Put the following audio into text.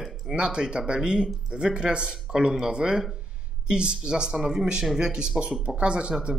Na tej tabeli wykres kolumnowy i zastanowimy się, w jaki sposób pokazać na tym